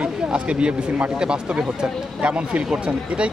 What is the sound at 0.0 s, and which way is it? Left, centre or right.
Speech, right.